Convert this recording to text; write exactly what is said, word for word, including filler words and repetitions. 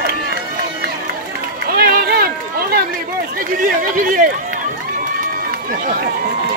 Allez, on rame, on rame les boys, régulier, régulier.